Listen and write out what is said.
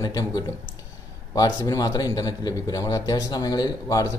നമുക്ക് കിട്ടും. വാട്സപ്പിന് മാത്രം ഇന്റർനെറ്റ് ലഭിക്കില്ല. നമുക്ക് അത്യാവശ്യ സമയങ്ങളിൽ വാട്സപ്പ്.